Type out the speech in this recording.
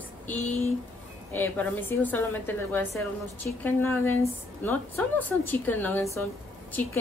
Y para mis hijos solamente les voy a hacer unos chicken nuggets. No, no son chicken nuggets, son chicken.